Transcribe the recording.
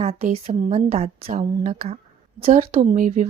नातेसंबंधात जाऊ नका. जर तुम्ही.